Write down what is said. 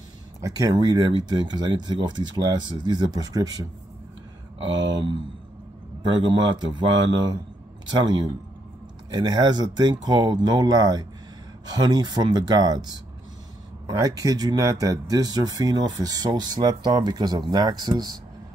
I can't read everything because I need to take off these glasses. These are prescription. Bergamot, Davana. I'm telling you. And it has a thing called, no lie, honey from the gods. I kid you not that this Zerfinoff is so slept on because of Naxos.